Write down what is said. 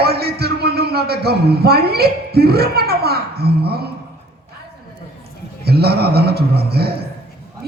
வள்ளி திருமணம் நடக்கும். வள்ளி திருமணமா? ஆமா, எல்லாரும் அதானே சொல்றாங்க.